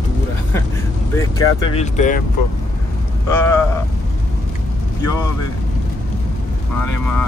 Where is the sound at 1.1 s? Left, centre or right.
Centre.